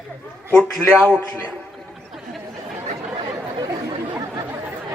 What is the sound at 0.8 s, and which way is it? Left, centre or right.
Speech, centre.